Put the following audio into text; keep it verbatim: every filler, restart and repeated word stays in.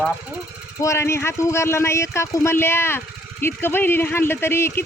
पोरांनी हात उगारला नाही. एक काकू म्हणल्या, इतकं बहिणीने हाणलं तरी किती.